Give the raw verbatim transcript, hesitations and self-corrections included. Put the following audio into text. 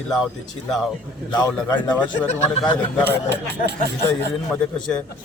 लाव, त्याची लाव, लाव लगाड लावाशिवाय तुम्हाला काय धंदा राहिला? इथं हिरवींमध्ये कसे?